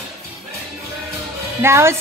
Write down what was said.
Now it's